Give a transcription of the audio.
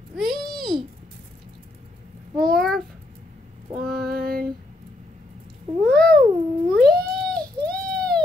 3, 4, 1. Woo! Wee!